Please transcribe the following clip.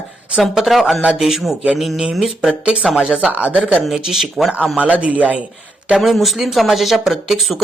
संपतराव अण्णा देशमुख यांनी नेहमीच प्रत्येक समाजाचा आदर करण्याची शिकवण आम्हाला दिली आहे. त्यामुळे मुस्लिम समाजाच्या प्रत्येक सुख.